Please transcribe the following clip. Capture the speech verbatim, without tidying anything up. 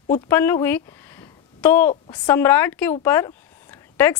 उत्पन्न हुई तो सम्राट के ऊपर टैक्स।